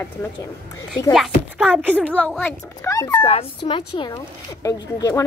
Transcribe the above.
To my channel. Because yeah, subscribe because I'm low on subscribers. Subscribe to my channel and you can get one.